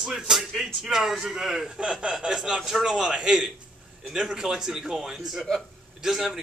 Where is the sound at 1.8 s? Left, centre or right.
Right.